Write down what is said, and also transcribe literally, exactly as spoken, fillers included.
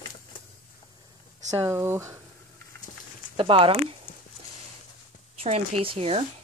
So the bottom trim piece here.